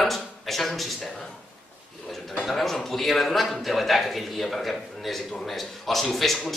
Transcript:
Això és un sistema. I l'Ajuntament de Reus em podia haver donat un teletac aquell dia perquè anés i tornés, o si ho fes.